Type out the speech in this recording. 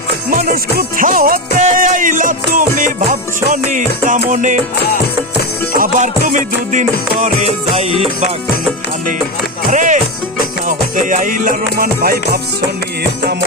মানুষ কোথা হতে আইলা তুমি ভাবছনি তেমনে, আবার তুমি দুদিন পরে যাইবা কোনখানে। আরে কোথা হতে আইলা রোমান ভাই ভাবছনি তেমন।